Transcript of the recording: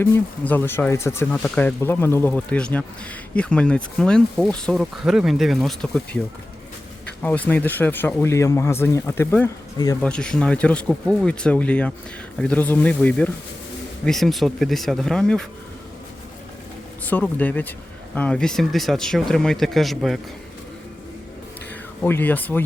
Гривні. Залишається ціна така, як була минулого тижня. І Хмельницький млин по 40 гривень 90 копійок. А ось найдешевша олія в магазині АТБ. Я бачу, що навіть розкуповується олія від "Розумний вибір". 850 грамів 49,80. Ще отримаєте кешбек. Олія своя.